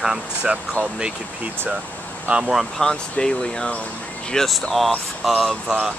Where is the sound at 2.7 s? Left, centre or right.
Centre.